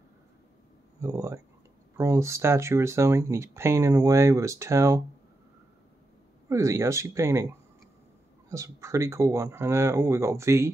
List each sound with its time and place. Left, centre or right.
1.0 s speech: centre
6.5 s speech: centre